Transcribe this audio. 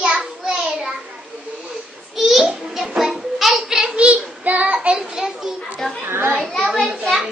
Afuera. Y después el trencito, doy la vuelta.